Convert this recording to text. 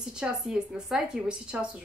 Сейчас есть на сайте, его сейчас уже.